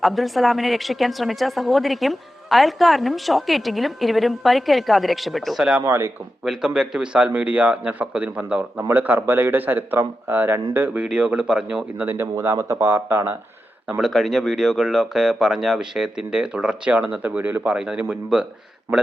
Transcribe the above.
അബ്ദുൾ സലാമിനെ രക്ഷിക്കാൻ ശ്രമിച്ച സഹോദരിക്കും അയൽക്കാരനും ഷോക്കേറ്റെങ്കിലും ഇരുവരും പരിക്കേൽക്കാതെ രക്ഷപ്പെട്ടു. അസ്സലാമു അലൈക്കും. Welcome back to Visal media. ഞാൻ ഫക്രുദ്ദീൻ പന്തവർ. നമ്മൾ കർബലയുടെ ചരിത്രം രണ്ട് വീഡിയോകൾ പറഞ്ഞു. ഇന്നതിന്റെ മൂന്നാമത്തെ പാർട്ടാണ്. നമ്മൾ കഴിഞ്ഞ വീഡിയോകളിലൊക്കെ പറഞ്ഞ വിഷയത്തിന്റെ തുടർച്ചയാണ് ഇന്നത്തെ വീഡിയോയിൽ പറയുന്നതിന് മുൻപ് നമ്മൾ